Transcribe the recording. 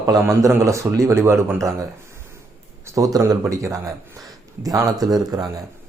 பல மந்திரங்களை சொல்லி வழிபாடு பண்ணுறாங்க, ஸ்தோத்திரங்கள் படிக்கிறாங்க, தியானத்தில் இருக்கிறாங்க.